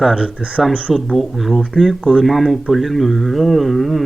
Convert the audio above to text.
Скаржити. Сам суд був у жовтні, коли маму.